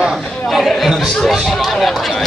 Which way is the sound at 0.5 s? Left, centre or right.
Centre.